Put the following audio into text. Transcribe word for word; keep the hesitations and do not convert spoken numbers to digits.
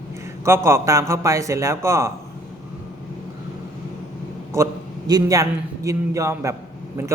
ก็กรอกตามเข้าไปเสร็จแล้วก็ กดยืนยันยินยอมแบบเหมือนกับ